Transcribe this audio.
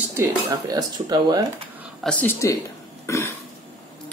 यहाँ पे एस छूटा हुआ है, असिस्टेड।